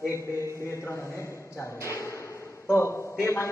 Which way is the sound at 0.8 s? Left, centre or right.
Left.